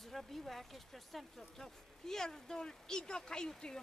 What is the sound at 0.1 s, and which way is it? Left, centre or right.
Speech, centre.